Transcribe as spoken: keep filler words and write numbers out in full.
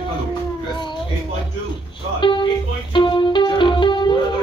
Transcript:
Eight point two. Call eight point two.